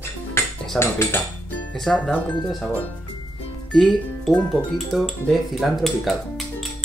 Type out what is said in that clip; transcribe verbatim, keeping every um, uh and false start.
Esa no pica. Esa da un poquito de sabor. Y un poquito de cilantro picado.